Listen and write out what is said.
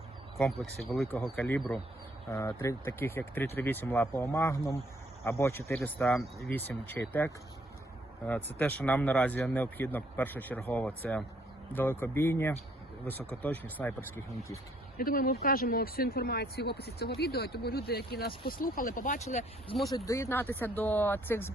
Комплексів великого калібру, таких як 338 Lapua Magnum або 408 Cheytac. Це те, що нам наразі необхідно першочергово, це далекобійні, високоточні снайперські гвинтівки. Я думаю, ми вкажемо всю інформацію в описі цього відео, тому люди, які нас послухали, побачили, зможуть доєднатися до цих.